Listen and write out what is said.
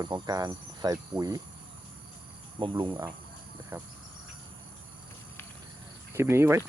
วนของการใส่ปุ๋ย บำรุงเอานะครับ คลิปนี้ไว้